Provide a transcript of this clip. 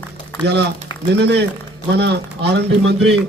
ఇలా నిన్ననే మన R&B మంత్రి.